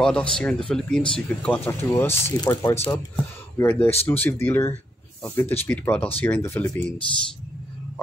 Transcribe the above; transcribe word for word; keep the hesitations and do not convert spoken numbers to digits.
Products here in the Philippines, you could contact through us, Import Parts Hub. We are the exclusive dealer of Vintage Speed products here in the Philippines.